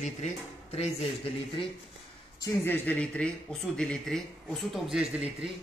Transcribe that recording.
Litri, 30 de litri, 50 de litri, 100 de litri, 180 de litri.